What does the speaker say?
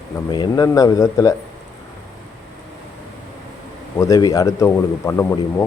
நம்ம என்னென்ன விதத்தில் உதவி அடுத்தவங்களுக்கு பண்ண முடியுமோ.